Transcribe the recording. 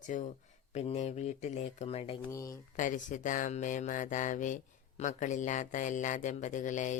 പിന്നെ വീട്ടിലേക്ക് മടങ്ങി. പരിശുദ്ധ അമ്മേ മാതാവേ, മക്കളില്ലാത്ത എല്ലാ ദമ്പതികളെയും.